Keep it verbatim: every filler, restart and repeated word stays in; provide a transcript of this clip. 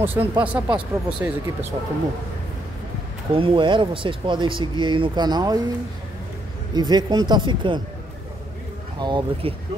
Mostrando passo a passo para vocês aqui, pessoal, como, como era. Vocês podem seguir aí no canal e, e ver como tá ficando a obra aqui.